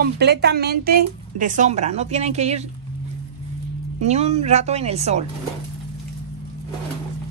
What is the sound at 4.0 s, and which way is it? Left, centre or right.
A woman's voice, centre.